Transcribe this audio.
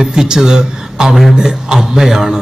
എത്തിച്ചത് അവളുടെ അമ്മയാണ്.